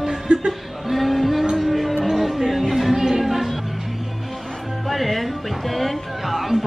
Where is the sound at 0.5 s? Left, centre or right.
Centre.